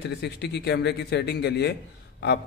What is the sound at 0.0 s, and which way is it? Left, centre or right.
A man's voice, left.